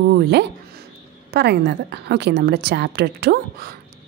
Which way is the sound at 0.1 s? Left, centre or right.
Right.